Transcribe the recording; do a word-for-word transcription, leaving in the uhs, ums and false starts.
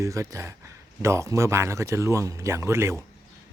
ก็จะดอกเมื่อบานแล้วก็จะร่วงอย่างรวดเร็ว